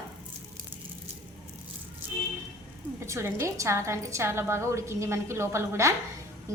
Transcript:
ఇంకా చూడండి, చాలా అంటే చాలా బాగా ఉడికింది మనకి లోపల కూడా.